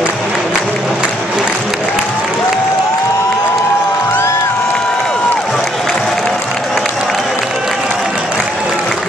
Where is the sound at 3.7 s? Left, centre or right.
Left.